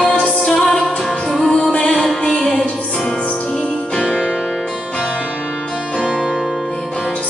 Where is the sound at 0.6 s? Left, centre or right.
Centre.